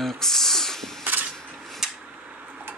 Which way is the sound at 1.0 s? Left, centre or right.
Right.